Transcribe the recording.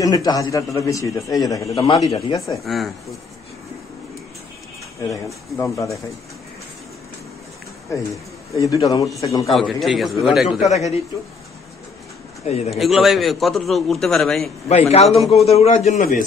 জন্য একটু হাসিটা বেশি হইতেছে। এই যে দেখেন এটা মাদিটা, ঠিক আছে? হ্যাঁ। এই দেখেন দমটা দেখাই, এই যে দুইটা দম উঠতেছে একদম কালো, ঠিক আছে? ওইটা চোখটা দেখাই দিই একটু। এই যে দেখেন এগুলো ভাই কতটুকু উঠতে পারে ভাই? ভাই কালদম কবুতর উড়ার জন্য বেস্ট।